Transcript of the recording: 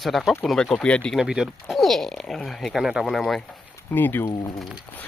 পিছত আকৌ কোনোবাই কপিৰাইট দি কিনে ভিডিঅ'টো, সেইকাৰণে তাৰমানে মই নিদিওঁ।